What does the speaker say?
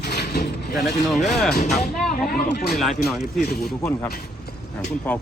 แต่นะพี่น้องเด้อครับขอบคุณขอบคุณหลายๆพี่น้อง FC ทุกผู้ทุกคนครับ คุณพ่อ